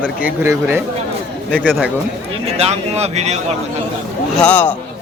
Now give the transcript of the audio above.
আপনাদেরকে ঘুরে ঘুরে দেখতে থাকুন। দাম কমা ভিডিও করবো। হ্যাঁ।